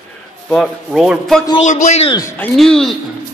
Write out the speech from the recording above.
Fuck rollerbladers! I knew.